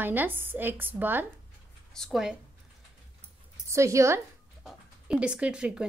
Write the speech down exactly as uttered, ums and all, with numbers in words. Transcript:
Minus x bar square. So here in discrete frequency.